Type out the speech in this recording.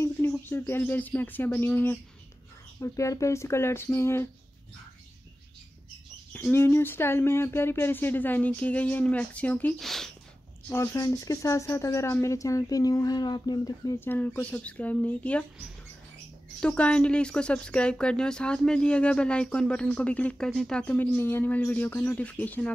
कितनी खूबसूरत प्यारी प्यारी सी मैक्सियाँ बनी हुई हैं और प्यारे प्यारे से कलर्स में हैं, new new style में है, प्यारी प्यारी सी डिज़ाइनिंग की गई है इन मैक्सियों की। और फ्रेंड्स, इसके साथ साथ अगर आप मेरे चैनल पे न्यू हैं और आपने अभी तक मेरे चैनल को सब्सक्राइब नहीं किया तो काइंडली इसको सब्सक्राइब कर दें और साथ में दिया गया bell icon button को भी क्लिक कर दें ताकि मेरी नई आने वाली वीडियो का नोटिफिकेशन।